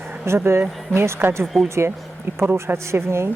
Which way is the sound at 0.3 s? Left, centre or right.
Right.